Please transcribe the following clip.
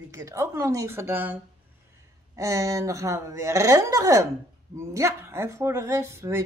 Ik het ook nog niet gedaan. En dan gaan we weer renderen. Ja, en voor de rest weet